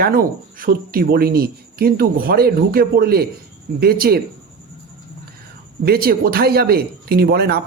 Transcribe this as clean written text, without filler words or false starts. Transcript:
কেন সত্যি বলিনি, কিন্তু ঘরে ঢুকে পড়লে বেঁচে বেঁচে কোথায় যাবে? তিনি বলেন,